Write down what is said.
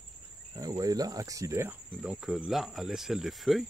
Hein, vous voyez là, axillaire, donc là, à l'aisselle des feuilles.